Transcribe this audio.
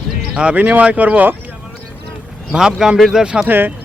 বিনিময় করব ভাব গাম্ভীর্যের সাথে।